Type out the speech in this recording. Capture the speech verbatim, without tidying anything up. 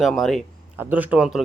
మారి అదృష్టవంతులు.